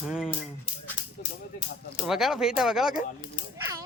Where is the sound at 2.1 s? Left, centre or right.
Centre.